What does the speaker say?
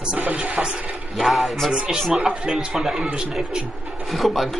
Das einfach nicht passt. Ja, jetzt Weil es echt nur ablenkt von der eigentlichen Action. Guck mal, ein